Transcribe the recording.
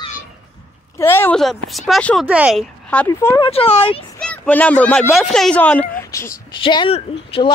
Today was a special day. Happy 4th of July. Remember, my birthday's on July.